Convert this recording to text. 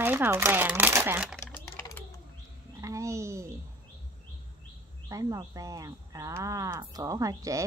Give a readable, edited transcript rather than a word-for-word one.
Váy màu vàng nha các bạn. Đây, váy màu vàng đó, cổ hơi trễ.